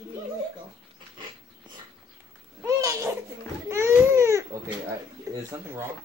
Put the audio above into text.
Give me a nickel. Okay, is something wrong?